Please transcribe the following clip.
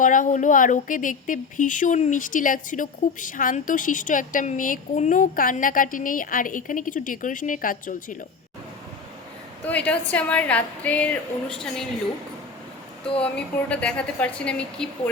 করা হলো। আর ওকে দেখতে ভীষণ মিষ্টি লাগছিল, খুব শান্ত শিষ্ট একটা মেয়ে, কোনো কান্নাকাটি নেই। আর এখানে কিছু ডেকোরেশনের কাজ চলছিল। তো এটা হচ্ছে আমার রাত্রের অনুষ্ঠানের লুক। তো আমি পুরোটা দেখাতে পারছি না আমি কি।